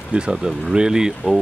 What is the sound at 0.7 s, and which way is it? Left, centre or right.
Speech, centre.